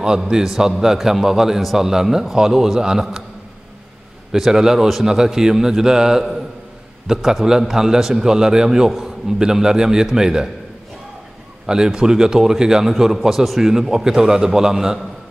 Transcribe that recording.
Oddiy, sodda, kambag'al insonlarni holi o'zi aniq. Bechoralar o'shanaqa kiyimni juda diqqat bilan tanlash imkonlari ham yo'q, bilimlari ham yetmaydi. Haligi puliga to'g'ri kelganini ko'rib qolsa, suyunib olib ketaveradi bolamni.